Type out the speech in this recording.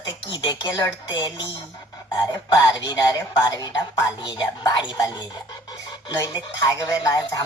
কি দেখে লড়তে এলি? আরে পারবি না রে, পারবি না, পালিয়ে যা, বাড়ি পালিয়ে যা, নইলে থাকবে না।